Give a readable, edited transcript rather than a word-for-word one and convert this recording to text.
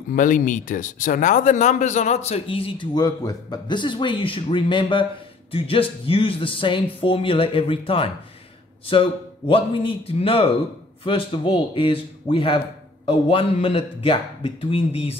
Millimeters. So now the numbers are not so easy to work with, but this is where you should remember to just use the same formula every time. So what we need to know, first of all, is we have a 1 minute gap between these.